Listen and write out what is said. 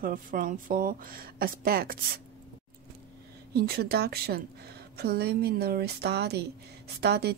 From four aspects: Introduction, preliminary study, study.